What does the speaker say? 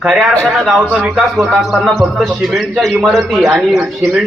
खऱ्या अर्थानं गावचा विकास होत असताना फक्त सिमेंटच्या इमारती आणि सिमेंट.